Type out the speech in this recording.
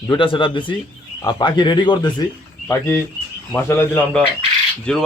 দুইটা set up দিছি আর পাখি রেডি করতেছি। পাখি মাসালা দিলে আমরা জিরো।